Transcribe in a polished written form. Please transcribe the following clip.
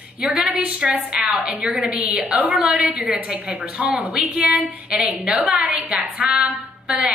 You're gonna be stressed out and you're gonna be overloaded. You're gonna take papers home on the weekend. It ain't nobody got time for that.